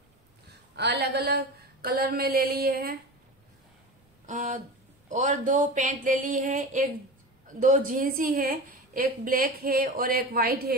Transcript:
अलग अलग कलर में ले लिए हैं। और दो पैंट ले ली है, एक दो जीन्स ही है, एक ब्लैक है और एक वाइट है।